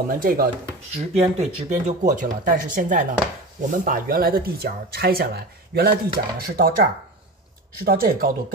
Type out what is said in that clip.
我们这个直边对直边就过去了，但是现在呢，我们把原来的地脚拆下来，原来地脚呢是到这儿，是到这个高度。